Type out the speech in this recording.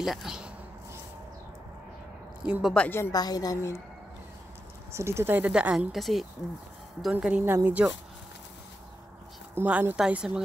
Yung baba dyan, bahay namin. So dito tayo dadaan kasi doon kanina medyo umaano tayo sa mga